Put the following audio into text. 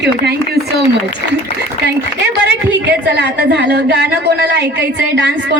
You, thank you so much, thank. ए बरं, ठीक आहे, चला आता झालं. गाणं कोणाला ऐकायचंय? डान्स?